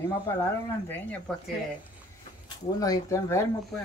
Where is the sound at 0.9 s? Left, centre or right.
Centre.